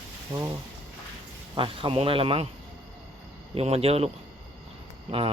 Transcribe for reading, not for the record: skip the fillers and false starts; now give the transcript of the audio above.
โอ้ ไปเข้ามุ้งได้ละมั้ง ยุงมันเยอะลูก